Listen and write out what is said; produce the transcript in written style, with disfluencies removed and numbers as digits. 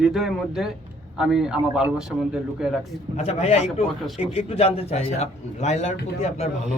হৃদয়ের মধ্যে আমি আমার ভালোবাসার মধ্যে লুকিয়ে রাখছি। আচ্ছা ভাইয়া, একটু জানতে চাই, লাইলার প্রতি আপনার ভালো।